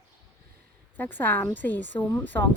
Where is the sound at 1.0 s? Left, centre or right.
Left.